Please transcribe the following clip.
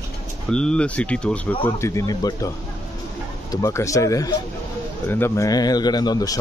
Full city ತೋರಿಸ್ಬೇಕು ಅಂತಿದ್ದೀನಿ, but ತುಂಬ ಕಷ್ಟ ಇದೆ. ಅದರಿಂದ ಮೇಲ್ಗಡೆಯಿಂದ ಒಂದು.